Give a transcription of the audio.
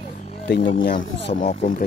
ទិញនំញ៉ាំសូមអរគុណ។